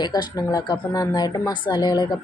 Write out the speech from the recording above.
കഷ്ണങ്ങളൊക്കെ. അപ്പോൾ നന്നായിട്ട് മസാലകളൊക്കെ.